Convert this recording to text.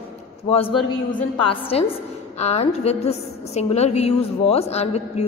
Was were we use in past tense, and with this singular we use was, and with plural.